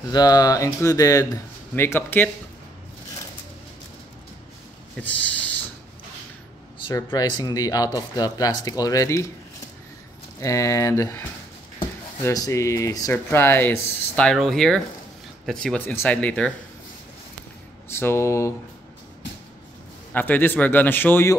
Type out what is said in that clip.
The included makeup kit. It's surprisingly out of the plastic already. And there's a surprise styro here. Let's see what's inside later. So after this, we're gonna show you